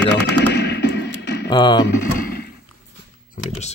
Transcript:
We go. Let me just